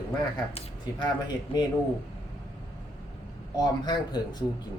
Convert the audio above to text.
มาครับสิพามาเฮ็ดเมนู อ่อมห้างเผิงสู่กิน